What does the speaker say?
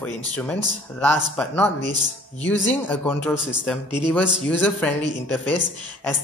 Instruments. Last but not least, using a control system delivers user-friendly interface as